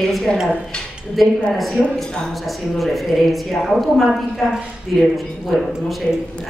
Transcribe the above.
A la declaración estamos haciendo referencia automática, diremos, bueno, no sé,